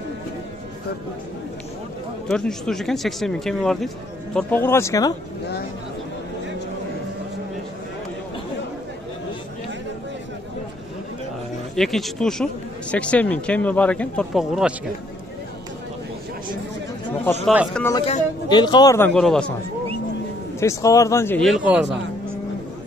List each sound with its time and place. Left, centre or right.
2.2 s speech: centre
11.7 s speech: centre
17.5 s speech: centre
18.0 s a man's voice: left; by 19.4 s centre
20.5 s speech: centre